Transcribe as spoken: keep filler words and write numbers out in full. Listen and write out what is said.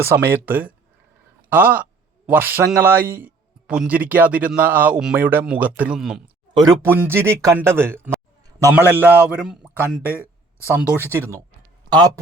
സമയത്ത് ആ വർഷങ്ങളായി പുഞ്ചിരിക്കാതിരുന്ന ആ ഉമ്മയുടെ മുഖത്തിൽ നിന്നും ഒരു പുഞ്ചിരി കണ്ടത് നമ്മളെല്ലാവരും കണ്ട് സന്തോഷിച്ചിരുന്നു. ആ.